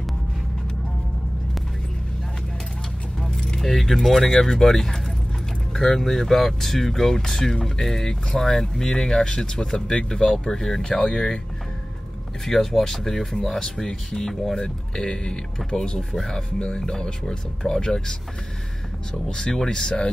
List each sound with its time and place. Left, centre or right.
3.3 s keys jangling: centre
3.8 s speech: centre
4.3 s speech: left
5.9 s speech: centre
12.4 s speech: centre
19.2 s speech: left